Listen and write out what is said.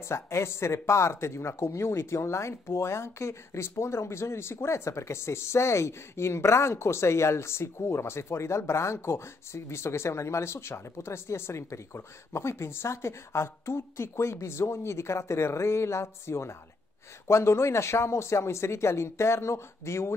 Essere parte di una community online può anche rispondere a un bisogno di sicurezza, perché se sei in branco sei al sicuro, ma sei fuori dal branco, visto che sei un animale sociale, potresti essere in pericolo. Ma poi pensate a tutti quei bisogni di carattere relazionale. Quando noi nasciamo siamo inseriti all'interno di